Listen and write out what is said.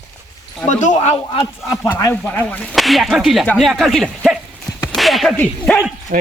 બધું આ ભરાયું ભરાયું અને લે કર કી લે, લે કર કી લે, હે લે કર કી હે.